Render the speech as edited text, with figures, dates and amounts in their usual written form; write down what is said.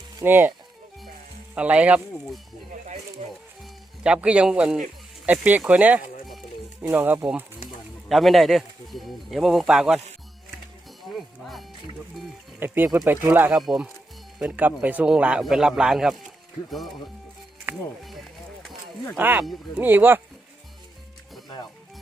นี่ อะไรครับ จับคือยังเหมือนไอ้เปียกคนเนี้ยพี่น้องครับผม จับไม่ได้เด้อ เดี๋ยวมาเบิ่งป่าก่อน ไอ้เปียกเพิ่นไปธุระครับผมเพิ่นกลับไปส่งหลานไปรับหลานครับ อ้ามีอีกวะ แล้ว